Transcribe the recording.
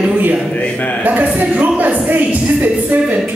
Hallelujah. Amen. Like I said, Romans 8, 7 to